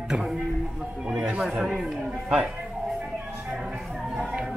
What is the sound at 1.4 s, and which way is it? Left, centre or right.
Speech, centre.